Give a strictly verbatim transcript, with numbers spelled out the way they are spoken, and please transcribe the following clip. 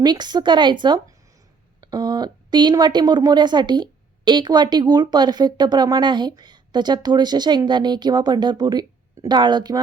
Mix करायचं. तीन वाटी मुरमुऱ्यासाठी एक वाटी गूळ परफेक्ट प्रमाण आहे. त्याच्यात थोडेसे शेंगदाणे किंवा पंढरपुरी डाळ किंवा.